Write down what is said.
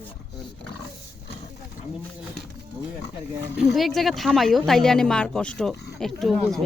দু এক জায়গা থামাইও, তাইলে আনে মার কষ্ট একটু বুঝবে।